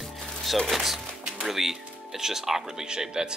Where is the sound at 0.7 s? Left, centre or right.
Centre.